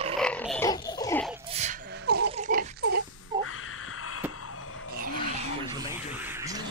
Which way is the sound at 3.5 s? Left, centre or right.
Left.